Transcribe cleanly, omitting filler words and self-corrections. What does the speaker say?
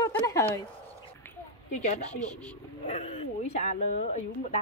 ទៅនេះហើយជួយចតអាយុមួយស្អាតលើអាយុមក។